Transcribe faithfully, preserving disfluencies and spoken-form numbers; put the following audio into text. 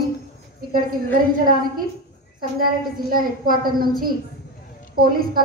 ఇక్కడికి వివరించడానికి సంగారెడ్డి జిల్లా హెడ్ క్వార్టర్ నుంచి పోలీస్.